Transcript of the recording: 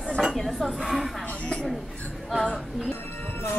这边点的寿司拼盘，我告诉你，里面。